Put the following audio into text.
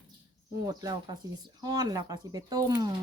หูดแล้วก็สิฮ้อนแล้วก็สิไปต้ม